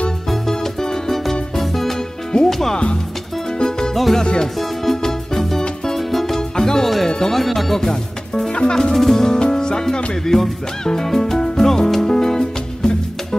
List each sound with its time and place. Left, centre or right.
0.3 s music: centre
2.3 s music: left
3.5 s music: left
3.9 s music: centre
4.2 s music: left
4.6 s music: centre
6.5 s music: centre
7.3 s music: centre
8.5 s music: left
8.9 s speech: centre
10.3 s music: centre